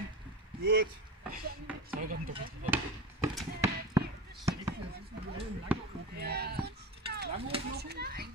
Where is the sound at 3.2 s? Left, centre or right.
Centre.